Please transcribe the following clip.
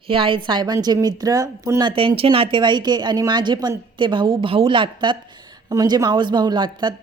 हे आहेत साहेबांचे मित्र, पुन्हा त्यांचे नातेवाईक आहे आणि माझे पण ते भाऊ भाऊ लागतात, म्हणजे मावस भाऊ लागतात.